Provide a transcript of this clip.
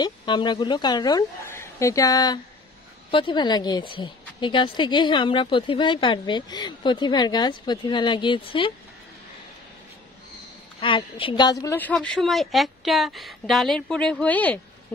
আমড়াগুলো, কারণ এটা প্রতিভা লাগিয়েছে। এই গাছ থেকে আমরা প্রতিভাই পারবে, প্রতিভার গাছ প্রতিভা লাগিয়েছে। আর গাছগুলো সব সময় একটা ডালের পরে হয়ে।